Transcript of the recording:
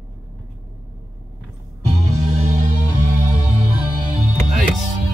Nice.